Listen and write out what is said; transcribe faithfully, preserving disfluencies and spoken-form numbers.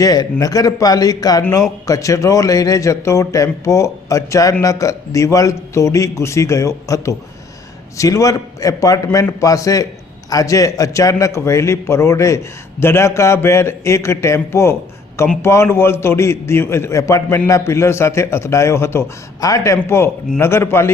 જે નગરપાલિકાનો કચરો લઈને જતો ટેમ્પો અચાનક દિવાલ તોડી ઘૂસી ગયો હતો. સિલ્વર એપાર્ટમેન્ટ પાસે આજે અચાનક વહેલી પરોઢે ધડાકાભેર એક tempo compound wall તોડી દી- એપાર્ટમેન્ટના પિલર સાથે અથડાયો હતો. આ ટેમ્પો નગરપાલિકા.